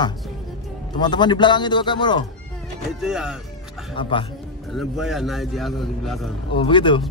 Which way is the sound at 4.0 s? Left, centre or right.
Centre.